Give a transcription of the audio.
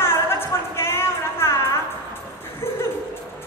แล้วก็ชนแก้วนะคะ